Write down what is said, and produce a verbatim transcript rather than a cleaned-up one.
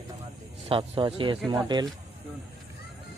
সাতশো আশি S model.